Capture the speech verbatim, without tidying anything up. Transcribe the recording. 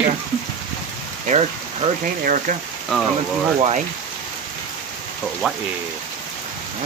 Eric, Hurricane Erica coming from Oh, Lord. Hawaii. Hawaii.